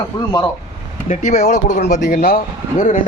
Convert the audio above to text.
Full மரம். இந்த டீமை எவ்வளோ கொடுக்குறோன்னு பார்த்தீங்கன்னா வெறும்.